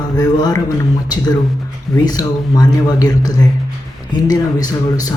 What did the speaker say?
ವ್ಯವಹಾರವನ್ನು ಮುಚ್ಚಿದರೂ ವೀಸಾವು ಮಾನ್ಯವಾಗಿರುತ್ತದೆ. ಹಿಂದಿನ ವೀಸಾಗಳು.